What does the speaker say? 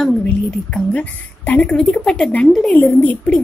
அவங்க வெளியேறியிருக்காங்க. தனக்கு விதிக்கப்பட்ட தண்டனையிலிருந்து எப்படி